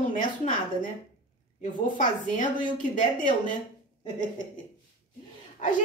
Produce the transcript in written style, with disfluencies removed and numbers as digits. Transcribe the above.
Não meço nada, né? Eu vou fazendo e o que der, deu, né? A gente